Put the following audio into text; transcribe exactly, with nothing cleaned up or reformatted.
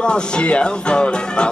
Ancien volait.